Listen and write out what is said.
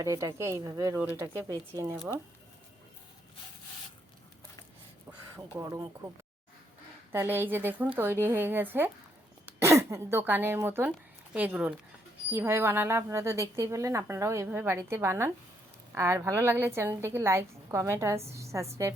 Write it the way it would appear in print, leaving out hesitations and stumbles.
এটাকে এইভাবে রোলটাকে পেঁচিয়ে নেব। গরম খুব। তাহলে এই যে দেখুন তৈরি হয়ে গেছে দোকানের মতন এগ রোল। কীভাবে বানালাম আপনারা তো দেখতেই পেলেন, আপনারাও এভাবে বাড়িতে বানান। আর ভালো লাগলে চ্যানেলটিকে লাইক, কমেন্ট আর সাবস্ক্রাইব।